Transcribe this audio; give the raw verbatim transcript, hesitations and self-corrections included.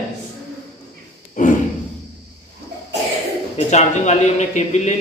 ये चार्जिंग वाली हमने केबल ले।